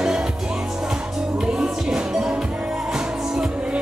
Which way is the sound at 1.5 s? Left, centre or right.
Centre.